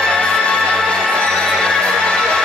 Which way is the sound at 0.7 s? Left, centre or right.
Centre.